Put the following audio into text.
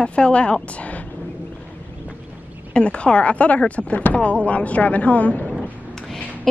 I fell out in the car. I thought I heard something fall when I was driving home.